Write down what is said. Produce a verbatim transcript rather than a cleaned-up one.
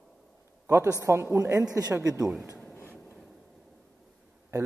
Gott ist von unendlicher Geduld. Er